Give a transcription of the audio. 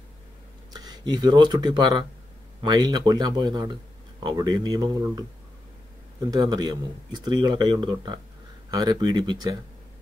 ഈ ഫിറോസ് ചുട്ടിപ്പാറ മയിലിനെ കൊല്ലാൻ പോയ നാട്, അവിടെയും നിയമങ്ങളുണ്ട്. എന്താണെന്നറിയാമോ? ഈ സ്ത്രീകളെ കൈകൊണ്ട് തൊട്ട, അവരെ പീഡിപ്പിച്ച,